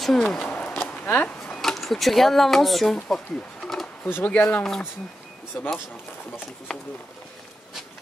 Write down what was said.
Hein? Faut que tu regardes l'invention. Faut que je regarde l'invention. Ça marche, hein. Ça marche une fois sur deux.